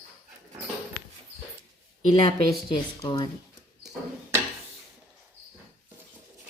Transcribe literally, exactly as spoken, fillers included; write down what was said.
ఇలా పేస్ట్ చేసుకోవాలి.